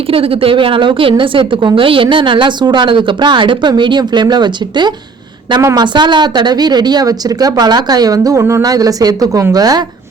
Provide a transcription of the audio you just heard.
பொரிக்கிறதுக்கு தேவையான அளவுக்கு எண்ணெய் சேர்த்துக்கோங்க. எண்ணெய் நல்லா சூடானதுக்கப்புறம் அடுப்பை மீடியம் ஃப்ளேமில் வச்சுட்டு நம்ம மசாலா தடவி ரெடியாக வச்சுருக்க பலாக்காயை வந்து ஒன்று ஒன்றா இதில் சேர்த்துக்கோங்க.